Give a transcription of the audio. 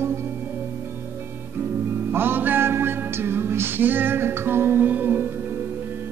All that winter we shared a cold.